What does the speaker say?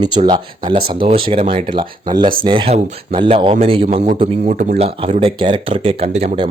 ഒരുമിച്ചുള്ള നല്ല സന്തോഷകരമായിട്ടുള്ള നല്ല സ്നേഹവും നല്ല ഓമനയും അങ്ങോട്ടും ഇങ്ങോട്ടുമുള്ള അവരുടെ ക്യാരക്ടറൊക്കെ കണ്ട് നമ്മുടെ.